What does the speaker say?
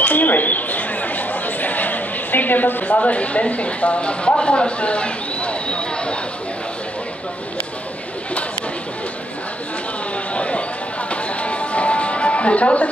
Be ready. Big Nippers mother is Lensing fra Rockwool. The total.